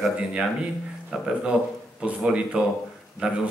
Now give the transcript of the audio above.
Zagadnieniami. Na pewno pozwoli to nawiązać.